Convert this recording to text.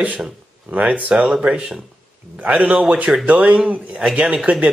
Right? Celebration. I don't know what you're doing. Again, it could be a